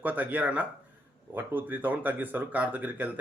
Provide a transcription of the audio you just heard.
ఎక్కువ తగ్గారన్న, ఒక 2-3 థౌసండ్ తగ్గిస్తారు కార్ దగ్గరికి వెళ్తే.